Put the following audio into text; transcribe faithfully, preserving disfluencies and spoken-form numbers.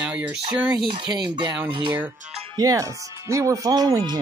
Now you're sure he came down here? Yes, we were following him.